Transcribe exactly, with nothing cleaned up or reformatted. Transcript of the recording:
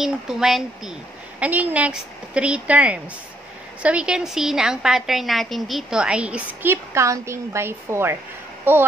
twenty. Ano yung next three terms? So, we can see na ang pattern natin dito ay skip counting by four. Or,